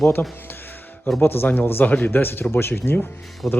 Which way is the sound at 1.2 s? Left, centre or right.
Left.